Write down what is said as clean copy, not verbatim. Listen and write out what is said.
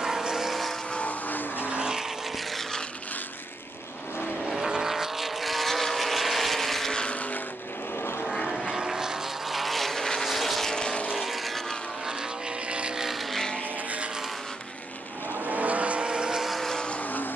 (no speech)